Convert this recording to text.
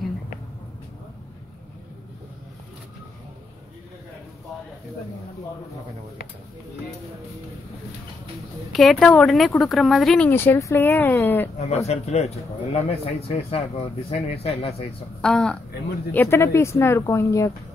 கேட்டால் உடனே கொடுக்குற மாதிரி நீங்கள் ஷெல்ஃப்லேயே. ஆமாம், செல்ஃப்லேயே வச்சுருக்கோம். எல்லாமே சைஸ் வைஸாக, இப்போ டிசைன் வைஸாக எல்லா சைஸும். எத்தனை பீஸ்னா இருக்கும் இங்கே?